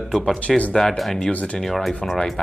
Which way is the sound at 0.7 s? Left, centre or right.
Centre.